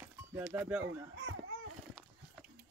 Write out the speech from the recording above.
بیا دا بیا اونه.